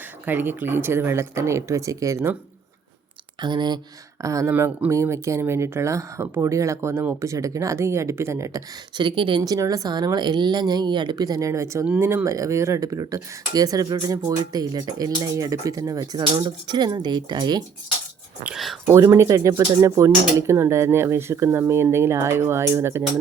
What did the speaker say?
കഴുകി ക്ലീൻ ചെയ്ത് വെള്ളത്തിൽ തന്നെ ഇട്ട് വെച്ചേക്കായിരുന്നു. അങ്ങനെ നമ്മൾ മീൻ വയ്ക്കാൻ വേണ്ടിയിട്ടുള്ള പൊടികളൊക്കെ ഒന്ന് ഒപ്പിച്ചെടുക്കണം. അത് ഈ അടുപ്പിൽ തന്നെ കേട്ടോ. ശരിക്കും ലഞ്ചിനുള്ള സാധനങ്ങൾ എല്ലാം ഞാൻ ഈ അടുപ്പിൽ തന്നെയാണ് വെച്ചത്. ഒന്നിനും വേറെ അടുപ്പിലോട്ട്, ഗ്യാസ് അടുപ്പിലോട്ട് ഞാൻ പോയിട്ടേ ഇല്ല കേട്ടോ. എല്ലാം ഈ അടുപ്പിൽ തന്നെ വെച്ചത്. അതുകൊണ്ട് ഇച്ചിരി ഒന്ന് ലേറ്റായി. 1 മണി കഴിഞ്ഞപ്പോൾ തന്നെ പൊന്നു വിളിക്കുന്നുണ്ടായിരുന്നു, വിശക്കുന്ന അമ്മ, എന്തെങ്കിലും ആയോ ആയോ എന്നൊക്കെ. ഞാൻ.